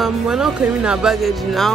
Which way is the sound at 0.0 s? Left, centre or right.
Centre.